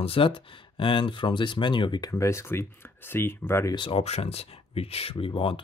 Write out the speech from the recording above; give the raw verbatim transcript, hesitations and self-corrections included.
Z, and from this menu we can basically see various options which we want.